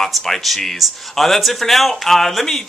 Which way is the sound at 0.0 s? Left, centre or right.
Centre.